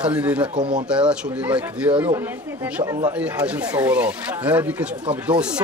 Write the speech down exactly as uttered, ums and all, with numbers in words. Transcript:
خلي لينا كومونتيرات و les likes ديالو، وان شاء الله اي حاجة نصوروها. هذه كتبقى ب.